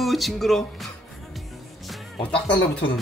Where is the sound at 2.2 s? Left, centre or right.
Centre.